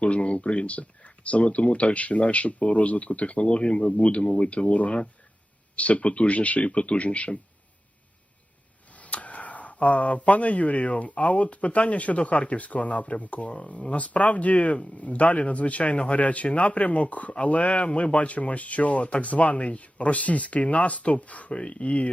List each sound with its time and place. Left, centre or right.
0.0 s speech: left
6.7 s speech: left
9.0 s speech: left
21.5 s speech: left